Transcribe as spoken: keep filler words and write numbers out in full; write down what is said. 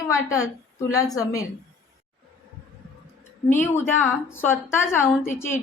वाटत तुला जमेल. मी उद्या स्वतः जाऊन तिची.